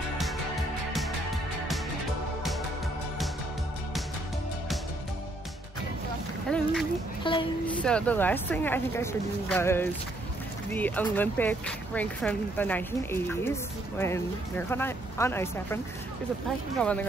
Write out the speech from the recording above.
Hello. Hello. So the last thing I think I showed you was the Olympic rink from the 1980s when Miracle on Ice happened. There's a packing on the